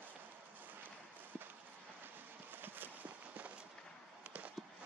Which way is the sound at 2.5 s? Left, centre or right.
Right.